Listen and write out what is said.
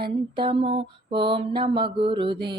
అనంతము. ఓం నమ గురుదే.